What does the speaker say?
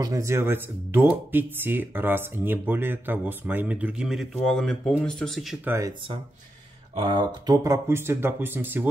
Можно делать до 5 раз, не более того. С моими другими ритуалами полностью сочетается. Кто пропустит, допустим, сегодня.